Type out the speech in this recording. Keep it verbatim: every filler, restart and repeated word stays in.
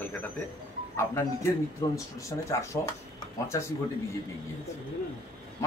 ক্যালকাটাতে আপনার নিজের মিত্র ইনস্টিটিউশনে চারশো পঁচাশি ভোটে বিজেপি এগিয়ে আছে।